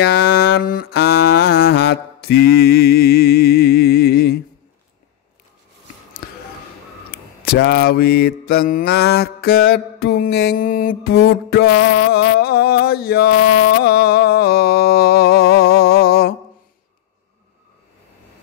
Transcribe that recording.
Adi. Jawi Tengah kedunging budaya.